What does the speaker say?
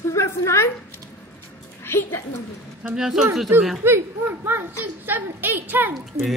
Who's ready for 9? I hate that number. 他们家寿司怎么样？ 1, 2, 3, 4, 5, 6, 7, 8, 10.